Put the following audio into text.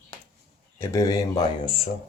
Ebeveyn banyosu.